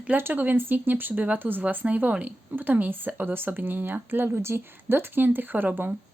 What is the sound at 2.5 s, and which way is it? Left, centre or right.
Speech, right.